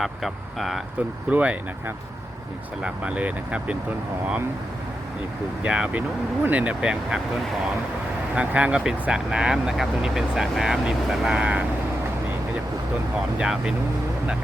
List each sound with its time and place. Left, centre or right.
0.0 s speech: centre
1.3 s speech: centre
2.8 s speech: centre
5.6 s speech: centre
8.4 s speech: centre
13.4 s speech: centre